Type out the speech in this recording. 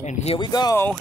And here we go.